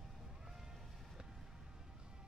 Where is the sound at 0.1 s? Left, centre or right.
Centre.